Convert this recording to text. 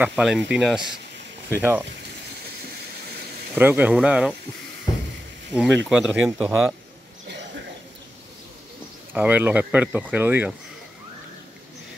Las palentinas, fijaos. Creo que es una A, ¿no? Un 1400A. A ver los expertos que lo digan.